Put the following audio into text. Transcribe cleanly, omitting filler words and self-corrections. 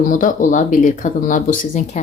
Da olabilir. Kadınlar, bu sizin.